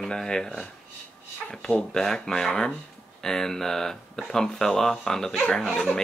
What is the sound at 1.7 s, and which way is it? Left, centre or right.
Speech, centre.